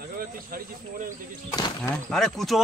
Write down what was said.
হ্যাঁ, আরে কুচো।